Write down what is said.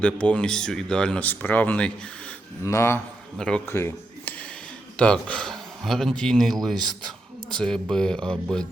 Повністю ідеально справний на роки. Так, гарантійний лист С, Б, А, Б.